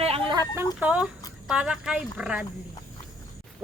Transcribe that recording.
Ang lahat ng to para kay Bradley.